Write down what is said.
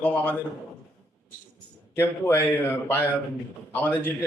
আমাদের টেম্পো, আমাদের যে।